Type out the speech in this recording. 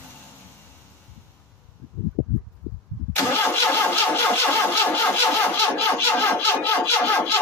(no speech)